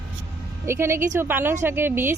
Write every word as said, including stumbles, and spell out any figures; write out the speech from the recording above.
এখানে কিছু পালং শাকের বীজ।